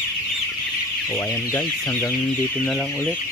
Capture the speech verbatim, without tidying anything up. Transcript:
O ayan guys, hanggang dito na lang ulit.